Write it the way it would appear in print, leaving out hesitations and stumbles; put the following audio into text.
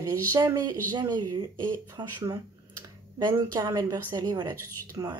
J'avais jamais, jamais vu. Et franchement, vanille caramel beurre salé, voilà, tout de suite, moi,